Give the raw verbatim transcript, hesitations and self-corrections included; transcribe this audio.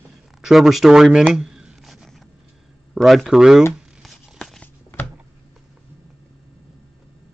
Trevor Story mini. Rod Carew.